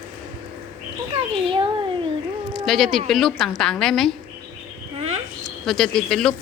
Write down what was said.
ก็เดียว เราจะติดเป็นรูปต่างๆได้ไหม ฮะ เราจะติดเป็นรูป